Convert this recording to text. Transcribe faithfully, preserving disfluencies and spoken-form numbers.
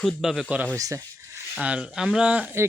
নিখুঁতভাবে করা হয়েছে। আর আমরা এই।